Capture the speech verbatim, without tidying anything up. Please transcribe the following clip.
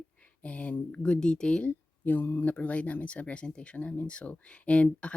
And good detail yung na-provide namin sa presentation namin. So, and.